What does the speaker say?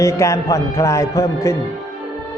มีการผ่อนคลายเพิ่มขึ้น